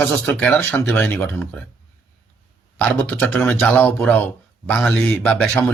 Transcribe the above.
সশস্ত্র ক্যাডার শান্তি বাহিনী গঠন করে। পার্বত্য চট্টগ্রামে জ্বালাও পোড়াও বাঙালি বা বেসামরিক।